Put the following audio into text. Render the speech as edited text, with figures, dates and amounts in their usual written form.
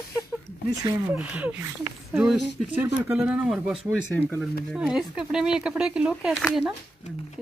नहीं, सेम होगा। जो इस पिक्चर पर कलर है ना हमारे पास, वही सेम कलर मिलेगा। हाँ, इस कपड़े में, ये कपड़े की लुक कैसी है ना?